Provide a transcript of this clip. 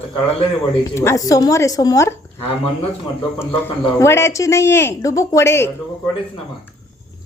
कळालं रे वड्याची. आज सोमवार आहे, सोमवार. हा, म्हणूनच म्हटलं, पण लोकांना. वड्याची नाहीये, डुबुक वडे. डुबुक वडेच ना मग.